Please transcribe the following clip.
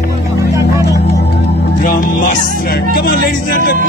Brahmastra. Come on, ladies and gentlemen.